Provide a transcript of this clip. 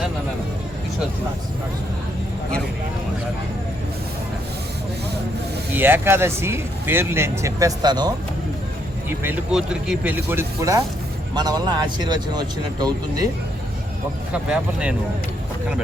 కిషోర్, ఈ ఏకాదశి పేర్లు నేను చెప్పేస్తాను. ఈ పెళ్లి కూతురికి పెళ్లి కొడుకు కూడా మన వల్ల ఆశీర్వచనం వచ్చినట్టు అవుతుంది. ఒక్క పేపర్ నేను పక్కన.